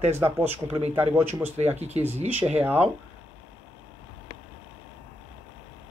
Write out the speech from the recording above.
Tese da posse complementar, igual eu te mostrei aqui, que existe, é real.